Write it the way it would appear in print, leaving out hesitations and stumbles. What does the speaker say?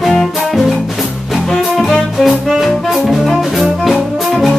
(no speech)